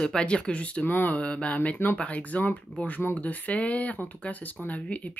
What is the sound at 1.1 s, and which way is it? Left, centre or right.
Speech, left.